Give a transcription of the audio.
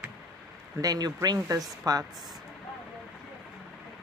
And then you bring this part.